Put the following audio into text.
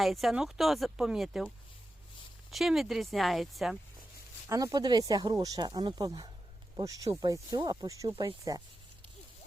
Ну, хто помітив? Чим відрізняється? Ану, подивися, груша. Ану, пощупай цю, а пощупай це.